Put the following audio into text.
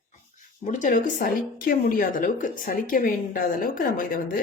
முடிஞ்ச அளவுக்கு சலிக்க முடியாத அளவுக்கு, சலிக்க வேண்டாத அளவுக்கு நம்ம இதை வந்து